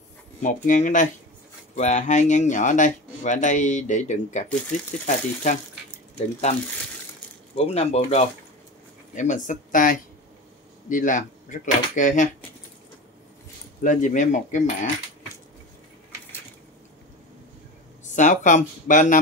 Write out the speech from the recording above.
Một ngăn ở đây và hai ngăn nhỏ ở đây, và ở đây để đựng card visit, giấy tờ tùy thân, đựng tầm 4-5 bộ đồ để mình xách tay đi làm rất là ok ha. Lên dùm em một cái mã 6035.